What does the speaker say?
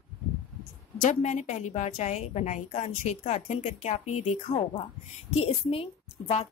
जब मैंने पहली बार चाय बनाई का अनुच्छेद का अध्ययन करके आपने ये देखा होगा कि इसमें वाक्य।